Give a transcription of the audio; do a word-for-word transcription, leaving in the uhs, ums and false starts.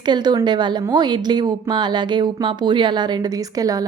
తీసుకెళ్తూ ఉండేవాళ్ళము. ఇడ్లీ ఉప్మా, అలాగే ఉప్మా పూరి అలా రెండు తీసుకెళ్ళేవాళ్ళం.